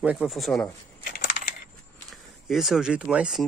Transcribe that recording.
Como é que vai funcionar? Esse é o jeito mais simples.